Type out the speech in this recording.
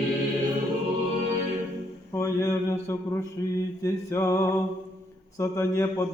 О еже сокрушитися сатане.